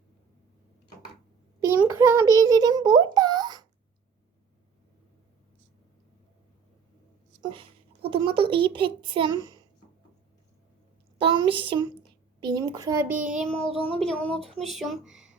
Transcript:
Benim kurabiyelerim burada. Of, adama da ayıp ettim. Dalmışım. Benim kurabiyelerim olduğunu bile unutmuşum.